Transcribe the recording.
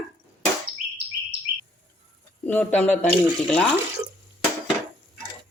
இன்னொரு டம்ளர் தண்ணி ஊற்றிக்கலாம்.